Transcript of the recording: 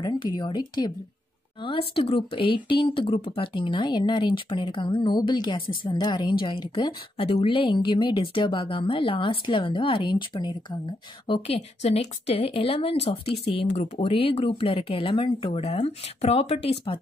Periodic table. Last group 18th group பார்த்தீங்கன்னா என்ன arrange பண்ணியிருக்காங்கன்னா நோபல் கேஸஸ் வந்து அரேஞ்ச் ஆகிருக்கு. அது உள்ளே எங்கேயுமே டிஸ்டர்ப் ஆகாமல் லாஸ்ட்டில் வந்து அரேஞ்ச் பண்ணியிருக்காங்க. Okay, so next elements of the same group, ஒரே குரூப்பில் இருக்க எலமெண்ட்டோட ப்ராப்பர்ட்டிஸ்.